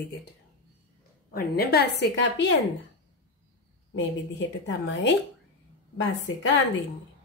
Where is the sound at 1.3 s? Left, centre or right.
Left.